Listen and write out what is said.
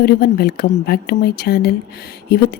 Everyone, welcome back to my channel. ಇವತ್ತಿನ